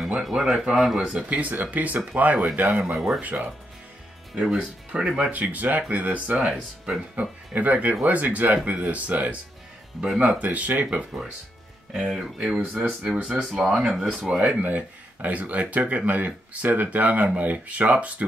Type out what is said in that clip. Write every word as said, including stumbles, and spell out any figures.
And what, what I found was a piece, a piece of plywood down in my workshop. It was pretty much exactly this size, but no, in fact it was exactly this size, but not this shape, of course. And it, it was this, it was this long and this wide, and I, I, I took it and I set it down on my shop stool.